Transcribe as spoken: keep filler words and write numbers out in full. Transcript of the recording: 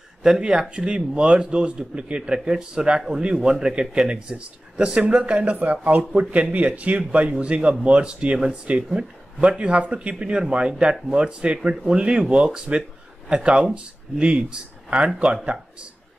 Then we actually merge those duplicate records so that only one record can exist. The similar kind of output can be achieved by using a merge D M L statement, but you have to keep in your mind that merge statement only works with accounts, leads and contacts.